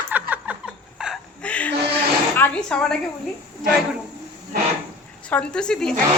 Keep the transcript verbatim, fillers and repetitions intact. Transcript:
আগে সবার আগে বলি জয় গুরু। সন্তোষী দি।